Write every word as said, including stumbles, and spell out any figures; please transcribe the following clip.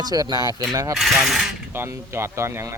เชิดหน้าขึ้นนะครับ ตอนตอนจอดตอนหยังนะ